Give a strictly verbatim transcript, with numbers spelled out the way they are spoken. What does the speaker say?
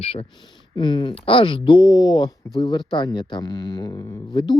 М, Аж до вивертання там ведучого.